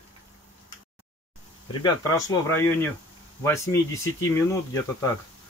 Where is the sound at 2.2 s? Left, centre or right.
Centre.